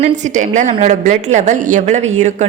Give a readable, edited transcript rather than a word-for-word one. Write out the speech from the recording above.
Pregnancy டைமில் நம்மளோட blood level எவ்வளவு இருக்கணும்?